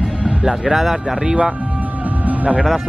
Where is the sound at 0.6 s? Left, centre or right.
Centre.